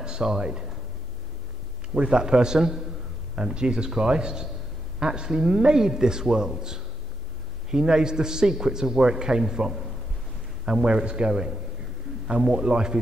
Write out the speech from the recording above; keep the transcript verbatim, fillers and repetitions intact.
Outside? What if that person, um, Jesus Christ, actually made this world? He knows the secrets of where it came from and where it's going and what life is.